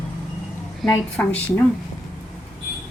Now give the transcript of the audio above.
Night ഫങ്ഷനും.